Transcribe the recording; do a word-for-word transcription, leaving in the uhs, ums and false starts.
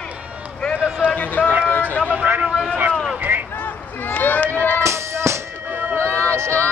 In the second car, coming through the rhythm. Check it out.